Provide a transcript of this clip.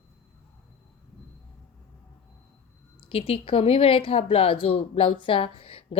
किती कमी वेळेत हा जो ब्लाऊजचा.